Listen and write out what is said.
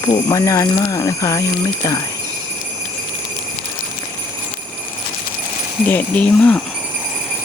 ปลูกมานานมากนะคะ ยังไม่ตาย แดดดีมาก